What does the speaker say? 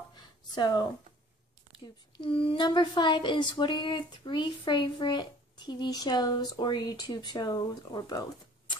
So, number 5 is, what are your 3 favorite TV shows or YouTube shows or both?